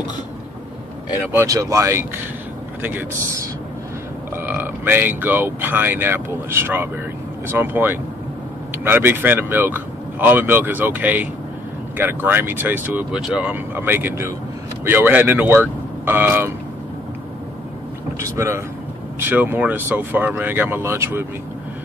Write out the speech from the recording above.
And a bunch of, like, I think it's mango, pineapple, and strawberry. It's on point. I'm not a big fan of milk. Almond milk is okay. Got a grimy taste to it, but yo, I'm making do. But yo, we're heading into work. Just been a chill morning so far, man. Got my lunch with me.